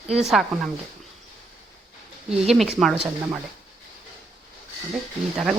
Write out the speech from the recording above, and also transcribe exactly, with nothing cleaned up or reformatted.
ಇದು ಸಾಕು ನಮಗೆ. ಹೀಗೆ ಮಿಕ್ಸ್ ಮಾಡುವ ಚಂದ ಮಾಡಿ. ನೋಡಿ, ಈ ಥರ.